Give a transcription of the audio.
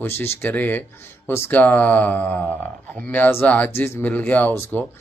कोशिश करे, उसका खमियाजा आजिज मिल गया उसको।